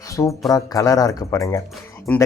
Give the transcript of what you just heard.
சூப்பராக கலராக இருக்குது பாருங்கள். இந்த